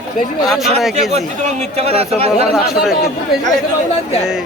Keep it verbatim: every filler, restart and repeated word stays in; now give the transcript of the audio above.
আটশো টাকা কেজি। ছোট ছোট বোয়াল মাছ আটশো টাকা কেজি। এই।